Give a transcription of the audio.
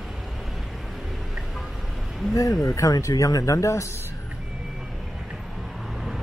And then we're coming to Yonge and Dundas.